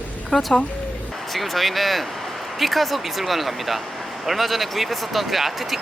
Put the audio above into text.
그렇죠. 지금 저희는 피카소 미술관을 갑니다. 얼마 전에 구입했었던 그 아트.